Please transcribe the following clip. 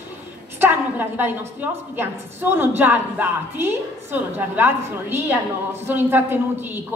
Stanno per arrivare i nostri ospiti, anzi sono già arrivati, sono lì, si sono intrattenuti.